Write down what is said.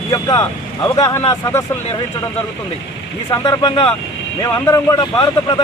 ఈ యొక్క అవగాహన సదస్సులు నిర్వహించడం జరుగుతుంది. ఈ సందర్భంగా మేమందరం కూడా భారత ప్రధాని.